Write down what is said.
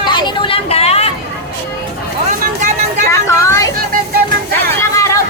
Kanin ulam ga? Oh, mangga, mangga, mangga. Shakoy. Mangga, mangga. Dahil ilang araw.